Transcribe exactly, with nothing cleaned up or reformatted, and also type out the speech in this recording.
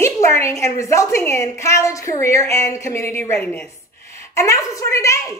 Deep learning and resulting in college, career, and community readiness. Announcements for today.